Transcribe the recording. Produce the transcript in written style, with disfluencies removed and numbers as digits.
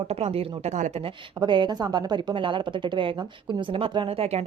പ്രാന്തിയിരുന്നു കേട്ടോ കാലത്തന്നെ. അപ്പോൾ വേഗം സാമ്പാറിന് പരിപ്പും എല്ലാം അടുപ്പത്തിട്ടിട്ട് വേഗം കുഞ്ഞൂസിന്റെ മാത്രമാണ് തേക്കാൻ.